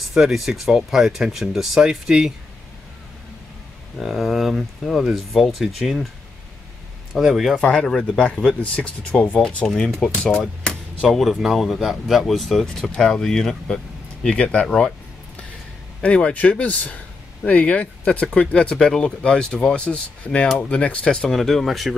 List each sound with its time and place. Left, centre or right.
0.1 s speech: centre
4.0 s speech: centre
7.2 s speech: centre
7.6 s speech: centre
9.7 s speech: centre
10.6 s a sound: centre
11.1 s speech: centre
14.2 s speech: centre
16.0 s speech: centre